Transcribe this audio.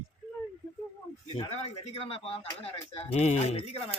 நல்ல வேலைக்கு வெள்ளிக்கிழமை போவாங்க, நல்ல நேரம் சார். ம். வெள்ளிக்கிழமை.